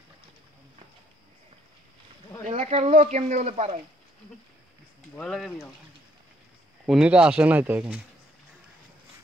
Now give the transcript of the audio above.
এলাকার লোক এমনি বলে পাড়ায়। ভয় লাগে মিয়া। উনিরা আসে নাই তো এখানে।